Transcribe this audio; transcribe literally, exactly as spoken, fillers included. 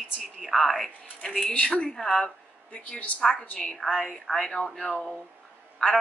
T D I, and they usually have the cutest packaging. I, I don't know. I don't